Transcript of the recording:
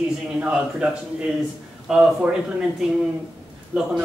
Using in our production is for implementing local.